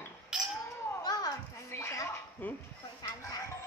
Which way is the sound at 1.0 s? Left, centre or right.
Left.